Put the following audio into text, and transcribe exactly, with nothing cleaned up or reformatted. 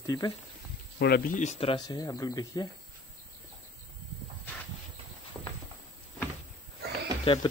पे। और अभी इस तरह से है, आप लोग देखिए। क्या।